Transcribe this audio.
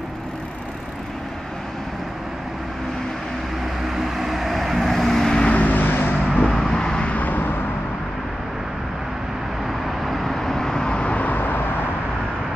(no speech)